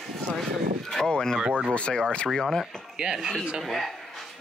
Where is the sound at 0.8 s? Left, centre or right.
Centre.